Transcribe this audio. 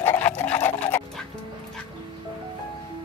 (no speech)